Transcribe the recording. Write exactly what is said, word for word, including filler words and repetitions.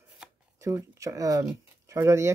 Two um, Charizard E X.